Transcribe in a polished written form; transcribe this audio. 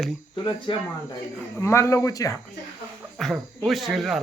तुला चहा मांडायला. मला नको चहा, उशीर झाला.